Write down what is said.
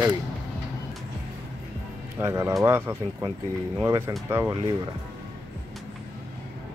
La calabaza, 59 centavos libra.